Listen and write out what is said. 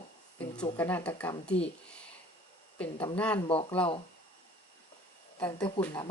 เป็นโศกนาฏกรรมที่ เป็นตำนานบอกเล่า ตั้งแต่พุ่นล่ะ